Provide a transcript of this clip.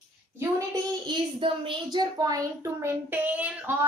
Unity is the major point to maintain.